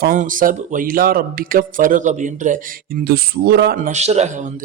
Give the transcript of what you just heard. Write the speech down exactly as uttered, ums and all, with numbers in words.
Sub வ இலா ரப்பிக ஃபர்கப் என்ற இந்த சூரா நஷ்ரஹ வந்து.